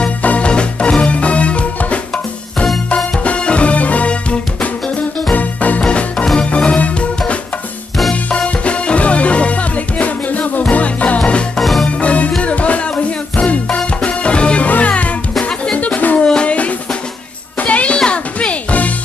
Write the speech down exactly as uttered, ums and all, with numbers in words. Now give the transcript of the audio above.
We're gonna do for Public Enemy number one, y'all. It's good to roll out with him too. Thank you, Brian. I said the boys, they love me.